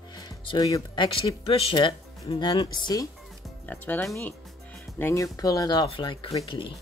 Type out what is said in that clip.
So you actually push it and then see, that's what I mean. Then you pull it off like quickly.